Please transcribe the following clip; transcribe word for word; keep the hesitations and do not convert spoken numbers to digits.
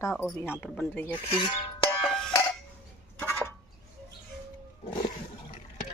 और यहाँ पर बन रही है खीर।